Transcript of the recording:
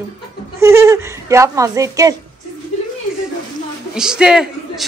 Yapma Zeyd, gel. İşte.